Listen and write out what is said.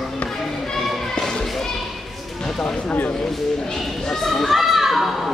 Hätte auch kann so sehen. Das ist mit Absicht gemacht.